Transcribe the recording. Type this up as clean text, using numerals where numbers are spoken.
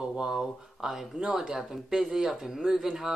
A while. I have no idea, I've been busy, I've been moving house.